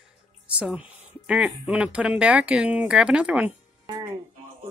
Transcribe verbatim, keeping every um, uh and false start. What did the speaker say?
So, all right, I'm gonna put them back and grab another one. All right.